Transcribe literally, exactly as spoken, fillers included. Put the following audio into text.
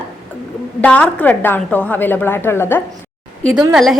Dark red ആണ് കേട്ടോ available ആയിട്ടുള്ളത്. ഇതും നല്ല.